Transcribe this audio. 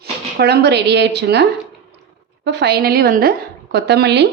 குழம்பு ரெடி ஆயிடுச்சுங்க. இப்போ ஃபைனலி வந்து கொத்தமல்லி.